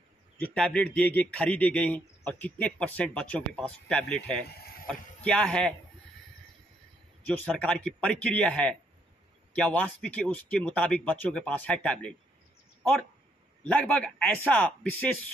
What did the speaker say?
जो टैबलेट दिए गए, खरीदे गए हैं और कितने परसेंट बच्चों के पास टैबलेट है और क्या है जो सरकार की प्रक्रिया है, क्या वास्तविक उसके मुताबिक बच्चों के पास है टैबलेट। और लगभग ऐसा विशेष।